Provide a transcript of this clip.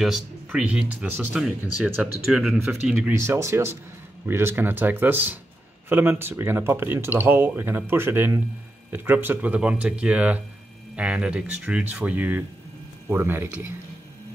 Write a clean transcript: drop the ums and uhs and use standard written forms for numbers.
Just preheat the system. You can see it's up to 215 degrees Celsius. We're just going to take this filament, we're going to pop it into the hole, we're going to push it in, it grips it with the Bondtech gear, and it extrudes for you automatically.